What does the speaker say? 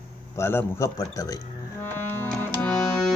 பல முகப்பட்டவை.